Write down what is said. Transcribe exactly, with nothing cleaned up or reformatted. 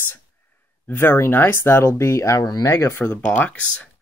Very nice. That'll be our Mega for the box.